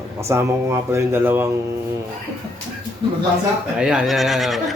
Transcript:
Kasama ko nga pala yung dalawang. Ayan.